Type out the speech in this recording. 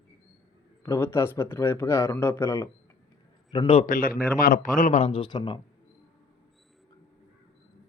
ప్రభుత్వ ఆసుపత్రి వైపుగా రెండో పిల్లర్ నిర్మాణ పనులు మనం చూస్తున్నాం.